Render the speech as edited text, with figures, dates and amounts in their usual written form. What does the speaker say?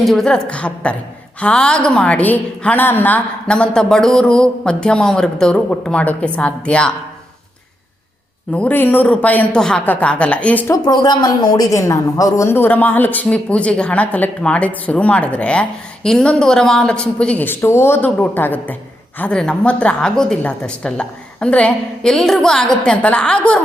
ಉಳಿದ್ರೆ ಅದಕ್ಕೆ ಹಾಕ್ತಾರೆ. ಹಾಗೆ ಮಾಡಿ ಹಣನ ನಮ್ಮಂಥ ಬಡವರು, ಮಧ್ಯಮ ವರ್ಗದವರು ಒಟ್ಟು ಮಾಡೋಕ್ಕೆ ಸಾಧ್ಯ. 100-200 ರೂಪಾಯಿ ಅಂತೂ ಹಾಕೋಕ್ಕಾಗಲ್ಲ. ಎಷ್ಟೋ ಪ್ರೋಗ್ರಾಮಲ್ಲಿ ನೋಡಿದ್ದೀನಿ ನಾನು, ಅವರು ಒಂದು ವರಮಹಾಲಕ್ಷ್ಮಿ ಪೂಜೆಗೆ ಹಣ ಕಲೆಕ್ಟ್ ಮಾಡಿದ್ದು ಶುರು ಮಾಡಿದ್ರೆ ಇನ್ನೊಂದು ವರಮಹಾಲಕ್ಷ್ಮಿ ಪೂಜೆಗೆ ಎಷ್ಟೋ ದುಡ್ಡು ಒಟ್ಟಾಗುತ್ತೆ. ಆದರೆ ನಮ್ಮ ಹತ್ರ ಆಗೋದಿಲ್ಲ ಅದಷ್ಟೆಲ್ಲ. ಅಂದರೆ ಎಲ್ರಿಗೂ ಆಗುತ್ತೆ ಅಂತಲ್ಲ, ಆಗೋರು.